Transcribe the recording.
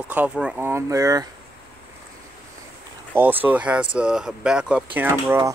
Cover on there. Also has a backup camera.